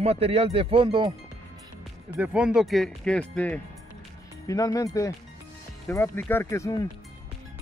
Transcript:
Material de fondo que finalmente se va a aplicar, que es un